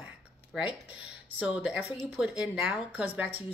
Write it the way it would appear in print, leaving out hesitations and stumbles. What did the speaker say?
Right? So the effort you put in now comes back to you.